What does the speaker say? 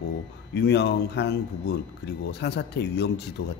유명한 부분 그리고 산사태 위험지도.